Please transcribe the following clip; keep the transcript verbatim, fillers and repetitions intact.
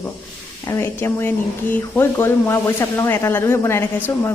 আৰু এতিয়া মোৰ এই নিমকি হৈ গ'ল। মই অৱশ্যে আপোনালোকক এটা লাডুহে বনাই দেখাইছোঁ। মই।